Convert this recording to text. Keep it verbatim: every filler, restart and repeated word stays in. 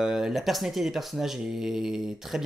La personnalité des personnages est très bien.